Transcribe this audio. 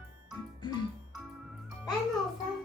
Ben olsam.